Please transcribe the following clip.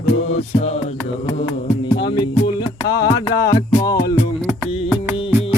গো সজনী। আমি কুলহারা কলঙ্কিনী।